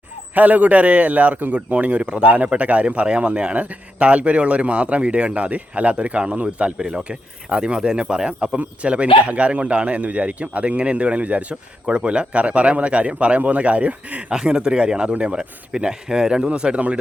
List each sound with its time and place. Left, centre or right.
0.3 s speech: right
2.2 s speech: right
6.7 s speech: centre
8.5 s speech: right
14.3 s speech: right